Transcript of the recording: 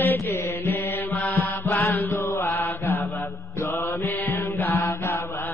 Ke nema ban zuwa gabas domin ga gabas.